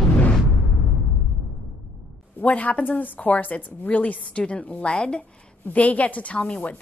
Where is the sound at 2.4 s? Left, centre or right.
Left.